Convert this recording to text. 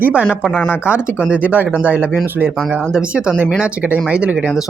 தீபா என்ன பண்ணுறாங்கன்னா, கார்த்திக் வந்து தீபா கிட்ட வந்து I love யூன்னு சொல்லியிருப்பாங்க. அந்த விஷயத்தை வந்து மீனாட்சி கிட்டையும் மைதிலி கிட்டையும் வந்து.